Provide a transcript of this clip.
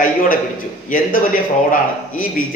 കയ്യോടെ പിടിച്ചു. എന്ത് വലിയ ഫ്രോഡാണ് ഈ BJP.